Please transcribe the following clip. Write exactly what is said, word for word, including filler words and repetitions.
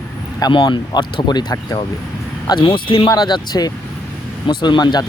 এমন অর্থকরী থাকতে হবে। আজ মুসলিম মারা যাচ্ছে, মুসলমান জাতি।